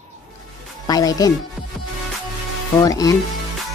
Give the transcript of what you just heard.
Pi by 10, 4n।